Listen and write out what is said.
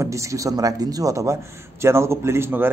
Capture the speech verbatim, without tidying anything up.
डिस्क्रिप्सनमा राखिदिन्छु अथवा च्यानलको प्लेलिस्टमा गएर।